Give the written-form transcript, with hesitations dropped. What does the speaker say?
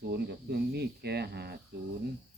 0ก็คือมีแค่50